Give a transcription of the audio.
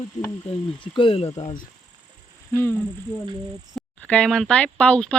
मग काय माहिती, कळेल आता आज. आता किती वाजले? काय म्हणताय, पाऊस?